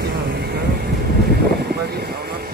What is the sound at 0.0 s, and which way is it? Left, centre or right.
Vehicle, right.